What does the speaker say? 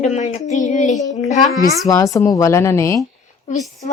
క్రియలు లేకుండా విశ్వాసము వలననే.